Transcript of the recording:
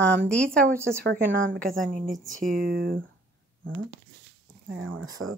These I was just working on because I needed to, well, I don't want to focus.